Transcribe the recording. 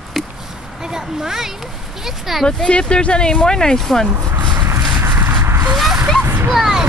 I got mine. Let's see if there's any more nice ones. I got this one.